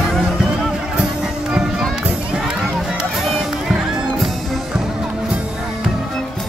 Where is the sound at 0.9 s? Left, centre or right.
Centre.